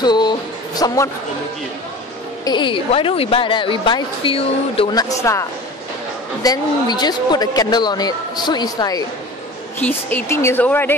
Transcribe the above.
To someone. Hey, why don't we buy that? We buy few donuts lah. Then we just put a candle on it. So it's like he's 18 years old, right? Then.